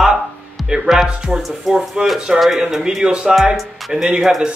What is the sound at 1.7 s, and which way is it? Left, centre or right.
Speech, centre.